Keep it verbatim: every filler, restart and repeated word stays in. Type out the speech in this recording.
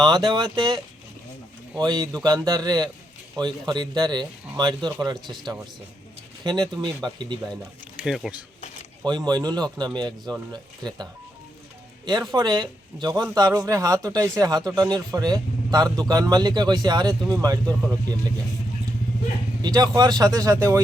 না দেওয়াতে ওই দোকানদারে ওই খরিদ্দারে মারধর করার চেষ্টা করছে, খেনে তুমি বাকি দিবাই না। কে করছে? ওই মইনুল হক নামে একজন ক্রেতা। এরপরে যখন তার উপরে হাত উঠাইছে, হাত উঠানোর পরে তার দোকান মালিকে কইছে, আরে তুমি মারধর করো কি লেগে? এটা খোয়ার সাথে সাথে ওই।